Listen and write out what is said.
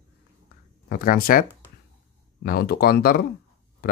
Kita tekan set. Nah, untuk counter.